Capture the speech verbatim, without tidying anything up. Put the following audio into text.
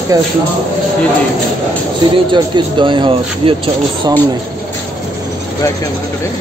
कैसी? जी जी। सीधे चढ़ के दाएं हाथ, ये अच्छा, उस सामने। बैक कैमरा करें।